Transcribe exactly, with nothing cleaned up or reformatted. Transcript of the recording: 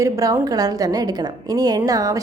ഒരു ബ്രൗൺ കളറിൽ തന്നെ എടുക്കണം. ഇനി എണ്ണ ആവശ്യം.